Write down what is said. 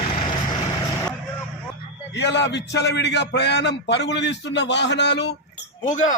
ఇలా విచ్చలవిడిగా ప్రయాణం పరుగులు తీస్తున్న వాహనాలు మూగ.